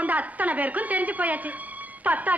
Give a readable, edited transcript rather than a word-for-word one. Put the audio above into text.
அத்தனை பேருக்கும் தெரிஞ்சு போயாச்சு. பத்தா.